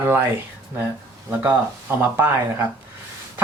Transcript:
ไลนะแล้วก็เอามาป้ายนะครับ